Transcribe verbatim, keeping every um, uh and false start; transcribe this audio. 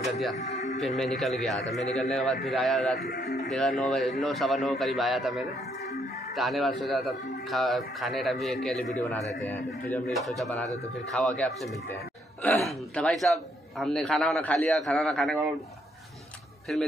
कर दिया। फिर मैं निकल गया था। मैं निकलने के बाद फिर आया रात देखा नौ बजे, नौ सवा नौ करीब आया था मैंने। तो आने के बाद सोचा था खा खाने का भी अकेले वीडियो बना देते हैं। तो फिर हमने सोचा बना देते, फिर खावा के आपसे मिलते हैं। तो भाई साहब हमने खाना वाना खा लिया। खाना वाना खाने के बाद फिर मैं।